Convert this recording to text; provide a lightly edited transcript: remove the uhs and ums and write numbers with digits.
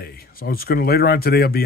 So it's going to, later on today, I'll be